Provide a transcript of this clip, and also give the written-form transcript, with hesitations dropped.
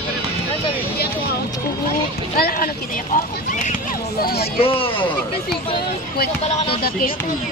Wala, ano kita ya? Score. Wait, to the